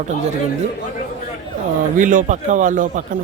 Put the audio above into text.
జరిగింది. వీళ్ళు పక్క వాళ్ళు పక్కన.